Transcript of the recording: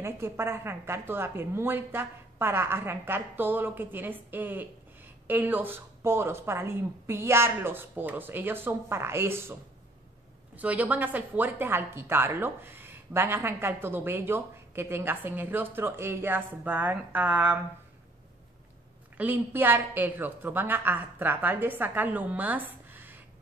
Que es para arrancar toda piel muerta, para arrancar todo lo que tienes en los poros, para limpiar los poros. Ellos son para eso. So, ellos van a ser fuertes al quitarlo, van a arrancar todo vello que tengas en el rostro. Ellas van a limpiar el rostro, van a tratar de sacar lo más